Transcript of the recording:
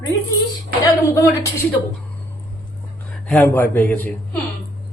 এটা একদম মুখের মধ্যে ঠেসে দেবো। হ্যাঁ, আমি ভয় পেয়ে গেছি। হুম।